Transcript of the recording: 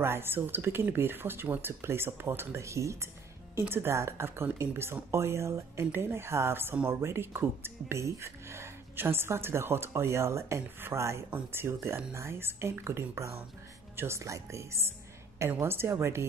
Right, so to begin with, first you want to place a pot on the heat. Into that, I've gone in with some oil, and then I have some already cooked beef. Transfer to the hot oil and fry until they are nice and golden brown, just like this. And once they are ready,